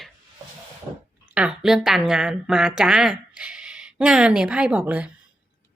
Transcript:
อ่ะเรื่องการงานมาจ้า งานเนี่ยไพ่บอกเลย